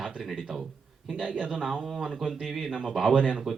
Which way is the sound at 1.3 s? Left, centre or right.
Centre.